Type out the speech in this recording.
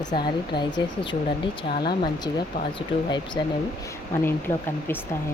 ఒకసారి ట్రై చేసి చూడండి. చాలా మంచిగా పాజిటివ్ వైబ్స్ అనేవి మన ఇంట్లో కనిపిస్తాయి.